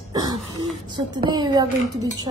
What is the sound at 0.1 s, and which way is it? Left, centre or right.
Throat clearing, centre.